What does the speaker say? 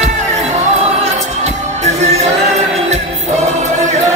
Heart is yearning for you.